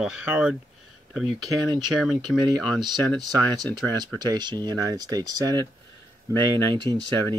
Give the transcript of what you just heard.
Howard W. Cannon, Chairman, Committee on Senate Science and Transportation, United States Senate, May 1970.